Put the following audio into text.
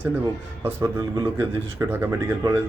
এবং হসপিটালগুলোকে, বিশেষ করে ঢাকা মেডিকেল কলেজ।